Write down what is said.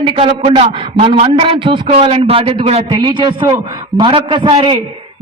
కలగకుండా మనం అందరం చూసుకోవాలని బాధ్యత కూడా తెలియజేస్తూ మరొక్కసారి.